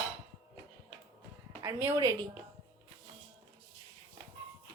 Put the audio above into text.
আর মেয়েও রেডি।